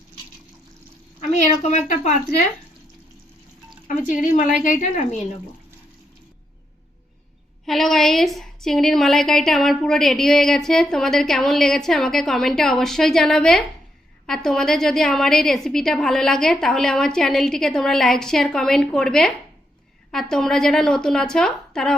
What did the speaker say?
আমি এরকম একটা পাত্রে আমি চিংড়ির মালাইকারিটা নামিয়ে নেব। হ্যালো গাইস, চিংড়ির মালাইকারিটা আমার পুরো রেডি হয়ে গেছে। তোমাদের কেমন লেগেছে আমাকে কমেন্টে অবশ্যই জানাবে। আর তোমাদের যদি আমার এই রেসিপিটা ভালো লাগে তাহলে আমার চ্যানেলটিকে তোমরা like, share, comment করবে। আর তোমরা যারা নতুন আছো তারা